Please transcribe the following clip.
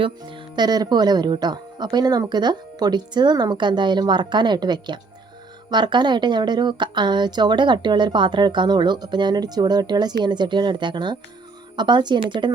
തെരതെരപ്പ് പോലെ വരും കേട്ടോ. അപ്പോൾ ഇനി നമുക്കിത് പൊടിച്ചത് നമുക്ക് എന്തായാലും വറക്കാനായിട്ട് വെക്കാം. വറക്കാനായിട്ട് ഞാൻ ഇവിടെ ഒരു ചുവട് കട്ടിയുള്ളൊരു പാത്രം എടുക്കാമെന്നുള്ളൂ. അപ്പോൾ ഞാനൊരു ചുവട് കട്ടിയുള്ള ചീനച്ചട്ടിയാണ് എടുത്തേക്കണത്. അപ്പോൾ ആ ചീനച്ചട്ടി